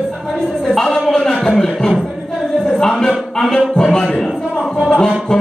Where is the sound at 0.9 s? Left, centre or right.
Centre.